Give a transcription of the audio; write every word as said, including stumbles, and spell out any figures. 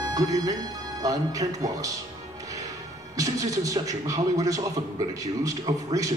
Good evening. I'm Kent Wallace. Since its inception, Hollywood has often been accused of racism.